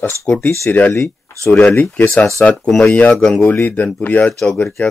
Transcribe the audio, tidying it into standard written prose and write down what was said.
अस्कोटी, सिरियाली, सूर्याली के साथ साथ कुमैया, गंगोली, धनपुरिया, चौगरखिया,